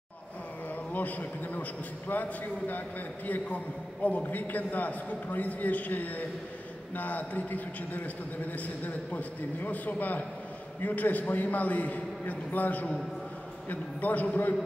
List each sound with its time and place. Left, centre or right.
0.9 s a man's voice: left